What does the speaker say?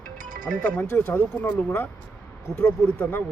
అంత మంచిగా చదువుకున్న వాళ్ళు కూడా కుట్రపూరితంగా.